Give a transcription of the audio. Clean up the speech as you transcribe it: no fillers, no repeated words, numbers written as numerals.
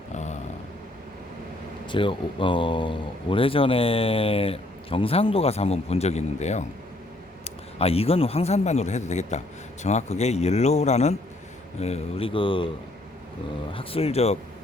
제가 오래전에 경상도 가서 한번 본 적이 있는데요. 아, 이건 황산반으로 해도 되겠다. 정확하게 옐로우라는 우리 그 학술적